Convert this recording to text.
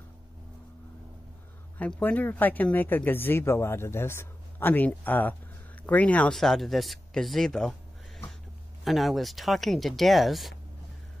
I wonder if I can make a gazebo out of this. I mean, a greenhouse out of this gazebo. And I was talking to Des.